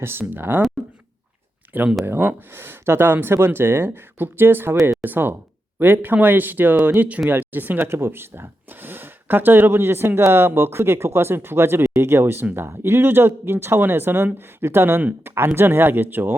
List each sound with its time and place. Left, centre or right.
0.0 s speech: right
1.6 s a sound: right
2.0 s speech: right
12.5 s speech: right